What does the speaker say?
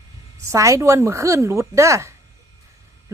สายด่วนมื้อคืนหลุดเด้อ